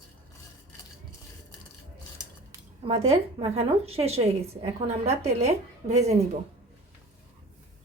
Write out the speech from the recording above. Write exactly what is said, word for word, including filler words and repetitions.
আমাদের মাখানো শেষ হয়ে গেছে। এখন আমরা তেলে ভেজে নিব।